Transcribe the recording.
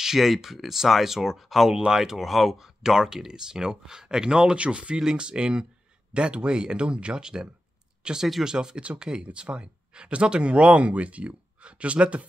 Shape, size, or how light or how dark it is, you know. Acknowledge your feelings in that way and don't judge them. Just say to yourself, it's okay, it's fine. There's nothing wrong with you. Just let the